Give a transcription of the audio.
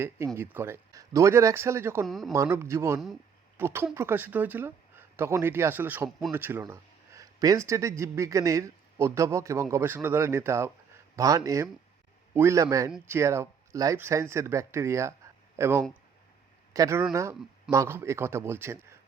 ইঙ্গিত করে। 2001 সালে যখন মানব জীবন প্রথম প্রকাশিত হয়েছিল, তখন এটি আসলে সম্পূর্ণ ছিল না। পেন স্টেটের জীববিজ্ঞানের অধ্যাপক এবং গবেষণা দলের নেতা Van M Willaman, chair of life সায়েন্সের ব্যাকটেরিয়া এবং ক্যাটারোনা মাঘব একথা বলছেন।